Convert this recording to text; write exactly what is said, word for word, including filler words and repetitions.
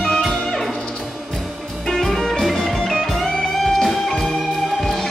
(no speech)